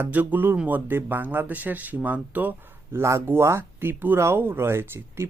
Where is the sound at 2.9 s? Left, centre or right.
Right.